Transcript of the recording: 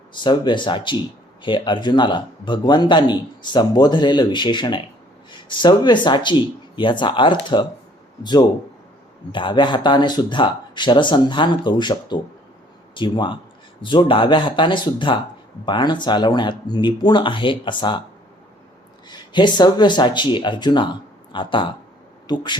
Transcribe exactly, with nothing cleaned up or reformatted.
सव्यसाची हे अर्जुनाला भगवंतांनी संबोधलेलं विशेषण आहे. सव्यसाची याचा अर्थ जो डाव्या हाताने सुद्धा शरसंधान करू शकतो किंवा जो डाव्या हाताने सुद्धा बाण चालवण्यात निपुण आहे असा. हे सव्यसाची अर्जुना, आता तू.